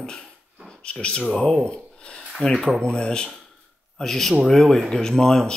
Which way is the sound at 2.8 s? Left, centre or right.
Centre.